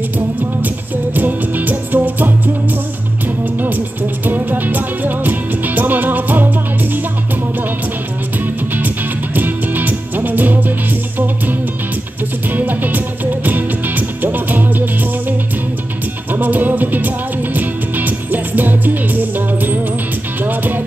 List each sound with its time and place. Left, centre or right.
1.1 s music: right
4.3 s music: right
8.7 s music: right
12.5 s music: right
16.3 s music: right